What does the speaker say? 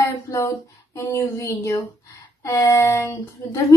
I upload a new video. And don't